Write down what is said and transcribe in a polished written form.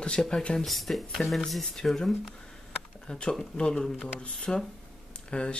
Montaj yaparken siz de izlemenizi istiyorum. Çok mutlu olurum doğrusu.